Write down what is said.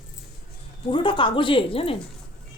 পুরোটা কাগজের, জানেন।